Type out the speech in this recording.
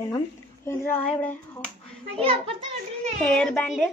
എവിടെ hair band.